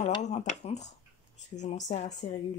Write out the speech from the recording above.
L'ordre, hein, par contre, puisque je m'en sers assez régulièrement.